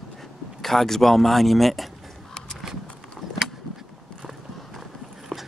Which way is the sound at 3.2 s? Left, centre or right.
Centre.